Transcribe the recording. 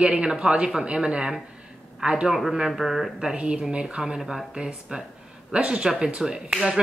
Getting an apology from Eminem. I don't remember that he even made a comment about this, but let's just jump into it. If you guys